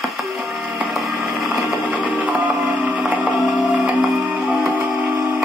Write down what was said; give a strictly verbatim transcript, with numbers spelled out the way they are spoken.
(no speech)